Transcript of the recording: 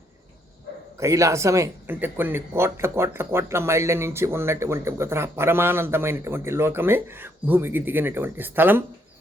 కైలాసమే. అంటే కొన్ని కోట్ల కోట్ల కోట్ల మైళ్ళ నుంచి ఉన్నటువంటి ఒక పరమానందమైనటువంటి లోకమే భూమికి దిగినటువంటి స్థలం.